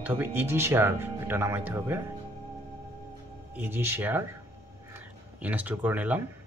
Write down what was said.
হবে easy share, এটা নামাইতে হবে। Easy share install করে নিলাম।